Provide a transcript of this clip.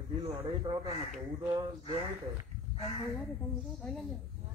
Bill वाडयत रावता मातशें उदक देंवयता.